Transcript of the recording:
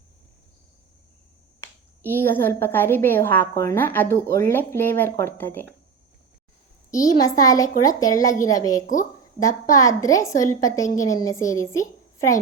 ಈಗ ಸ್ವಲ್ಪ ಕರಿಬೇವು ಹಾಕೋಣ, ಅದು ಒಳ್ಳೆ ಫ್ಲೇವರ್ ಕೊಡ್ತದೆ. ಈ ಮಸಾಲೆ ಕೂಡ ತೆಳ್ಳಗಿರಬೇಕು, ದಪ್ಪ ಆದರೆ ಸ್ವಲ್ಪ ತೆಂಗಿನೆಣ್ಣೆ ಸೇರಿಸಿ ಫ್ರೈ.